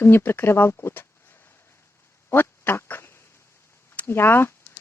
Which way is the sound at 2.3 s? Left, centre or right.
Left.